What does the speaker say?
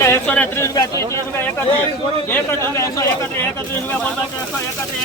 130 રૂપિયા, 30 રૂપિયા, 31, 31 રૂપિયા, 131, 31 રૂપિયા બોલ, 131.